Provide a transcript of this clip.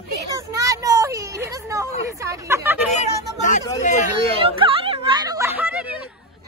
He does not know. He doesn't know who he's talking to. You caught it right away. How did you?